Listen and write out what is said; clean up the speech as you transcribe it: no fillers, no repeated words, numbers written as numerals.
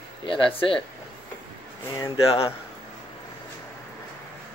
Yeah, that's it. And